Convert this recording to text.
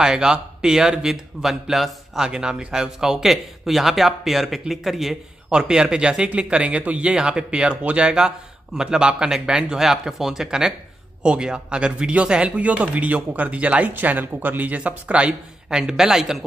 आएगा pair with OnePlus, आगे नाम लिखा है उसका। ओके, तो यहाँ पे आप पेयर पे क्लिक करिए और पेयर पे जैसे ही क्लिक करेंगे तो ये यहाँ पे पेयर हो जाएगा, मतलब आपका नेकबैंड जो है आपके फोन से कनेक्ट हो गया। अगर वीडियो से हेल्प हुई हो तो वीडियो को कर दीजिए लाइक, चैनल को कर लीजिए subscribe and bell icon को।